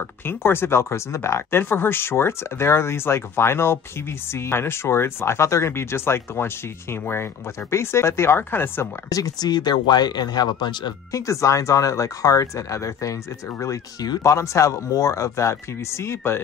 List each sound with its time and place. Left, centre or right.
0.3 s speech: left
9.1 s speech: left
11.1 s speech: left
14.2 s speech: left